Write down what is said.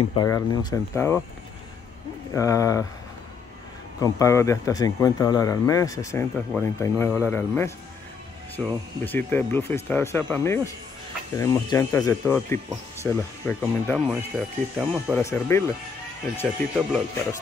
Sin pagar ni un centavo, con pagos de hasta $50 al mes, 60, $49 al mes. So, visite Bluefish Tire Shop, amigos. Tenemos llantas de todo tipo. Se las recomendamos. Aquí estamos para servirles. El Chatito Blog para ustedes.